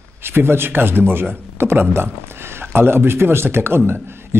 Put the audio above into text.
Śpiewać każdy może, to prawda. Ale aby śpiewać tak jak on i